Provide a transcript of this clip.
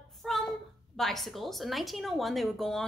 From bicycles, in 1901, they would go on